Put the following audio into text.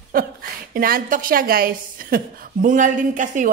Inaantok siya, guys. Bungal din kasi.